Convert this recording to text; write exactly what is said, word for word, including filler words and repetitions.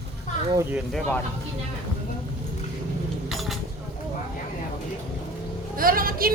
โอ้เย็นได้บาด เออเรามากิน.